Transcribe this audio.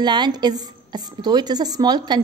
Though it is a small country,